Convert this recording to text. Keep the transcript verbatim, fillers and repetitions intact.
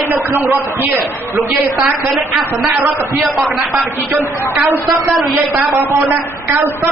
នៅក្នុងរដ្ឋសភា លោកយាយតាឃើញអាសនៈរដ្ឋសភារបស់គណៈបក្សប្រជាជនកៅសិបណា លោកយាយតាបងប្អូនណា កៅសិប។